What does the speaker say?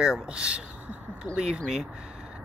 Believe me.